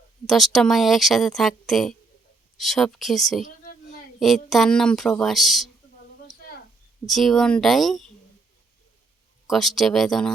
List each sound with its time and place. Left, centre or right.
0.3 s speech: centre
3.4 s a sound: left
4.2 s speech: centre
7.1 s speech: centre
9.5 s speech: centre